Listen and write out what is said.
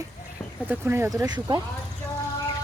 ততক্ষণে যতটা শুকাও।